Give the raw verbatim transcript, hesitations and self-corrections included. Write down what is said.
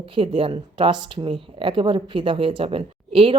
মুখে দেন, trust me, একেবারে ফিদা হয়ে যাবেন। এই।